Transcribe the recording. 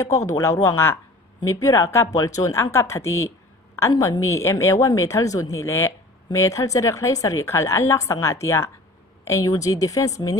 Pek awk duh lo ruangah mipi ralkap pawl cun an kap that ih an hmanmi MA1 meithal zun hnih le meithal cerek 17 khal an laksak ngah, tiah NUG Defense Minister.